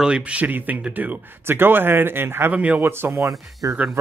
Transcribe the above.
Really shitty thing to do. To go ahead and have a meal with someone, you're